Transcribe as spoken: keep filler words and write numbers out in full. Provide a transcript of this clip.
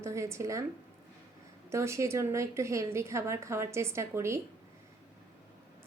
হয়েছিলাম, তো সেজন্য একটু হেলদি খাবার খাওয়ার চেষ্টা করি।